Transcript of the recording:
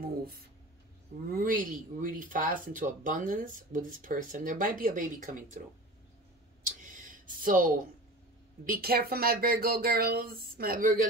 Move really, really fast into abundance with this person. There might be a baby coming through. So be careful, my Virgo girls, my Virgo.